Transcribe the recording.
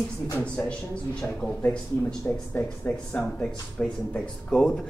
Six different sessions, which I call text, image, text, text, text, sound, text, space, and text code.